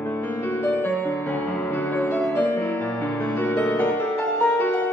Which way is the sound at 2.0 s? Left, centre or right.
Left.